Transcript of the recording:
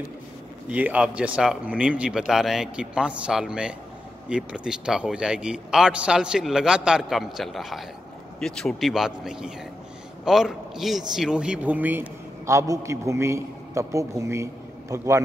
ये आप जैसा मुनीम जी बता रहे हैं कि 5 साल में ये प्रतिष्ठा हो जाएगी, 8 साल से लगातार काम चल रहा है, ये छोटी बात नहीं है। और ये सिरोही भूमि, आबू की भूमि, तपोभूमि, भगवान।